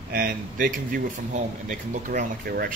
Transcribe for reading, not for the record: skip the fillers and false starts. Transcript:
And they can view it from home, and they can look around like they were actually.